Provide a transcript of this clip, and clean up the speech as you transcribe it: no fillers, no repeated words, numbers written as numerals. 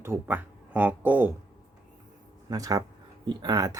ถูกปะฮอโก้ นะครับ